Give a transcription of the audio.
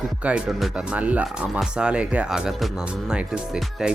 കുക്കായിട്ടുണ്ട് കേട്ടോ. നല്ല ആ മസാലയൊക്കെ അകത്ത് നന്നായിട്ട് സെറ്റായി.